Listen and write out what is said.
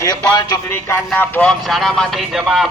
જે પણ ચૂંટણી કાર્ડના ફોર્મ શાળામાંથી જમા.